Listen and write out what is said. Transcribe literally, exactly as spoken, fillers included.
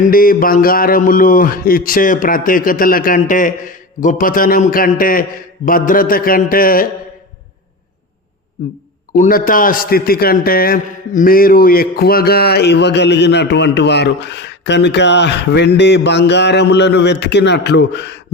వెండి బంగారములు ఇచ్చే ప్రత్యేకతల కంటే, గొప్పతనం కంటే, భద్రత కంటే, ఉన్నత స్థితి కంటే మీరు ఎక్కువగా ఇవ్వగలిగినటువంటి వారు. కనుక వెండి బంగారములను వెతికినట్లు.